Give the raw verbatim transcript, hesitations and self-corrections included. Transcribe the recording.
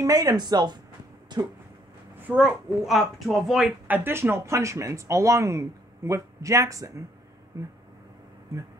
Made himself to throw up to avoid additional punishments along with Jackson.